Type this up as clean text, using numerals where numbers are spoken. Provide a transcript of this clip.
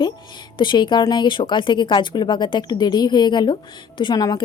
তো সেই কারণে আগে সকাল থেকে কাজগুলো বাগাতে একটু দেরিই হয়ে গেল। তো সোনামাকে।